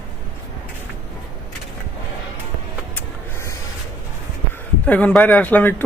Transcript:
তো এখন বাইরে আসলাম একটু।